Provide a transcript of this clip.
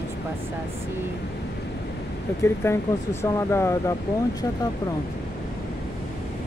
Passar assim. Aquele que está em construção lá da ponte já está pronto.